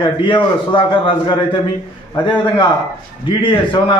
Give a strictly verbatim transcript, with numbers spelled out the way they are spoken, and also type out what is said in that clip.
DA Sudhakar రాజు గారు అయితేమి, అదేవిధంగా డిడిఏ శివనారాయణ.